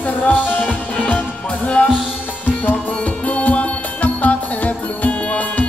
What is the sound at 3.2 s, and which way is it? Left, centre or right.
Music, left.